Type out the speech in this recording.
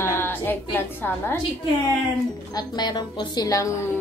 Eggplant salad. Chicken. At mayroon po silang